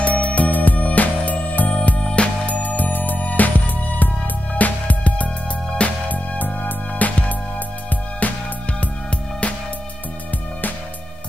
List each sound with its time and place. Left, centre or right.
0.0 s music: left
2.4 s music: left
8.2 s music: left